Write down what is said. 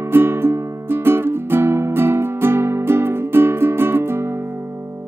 (no speech)